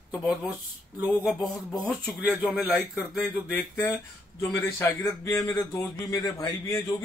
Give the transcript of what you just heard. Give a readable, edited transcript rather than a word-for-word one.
तो बहुत बहुत लोगों का बहुत बहुत शुक्रिया जो हमें लाइक करते हैं, जो देखते हैं, जो मेरे शागिर्द भी हैं, मेरे दोस्त भी, मेरे भाई भी हैं, जो भी।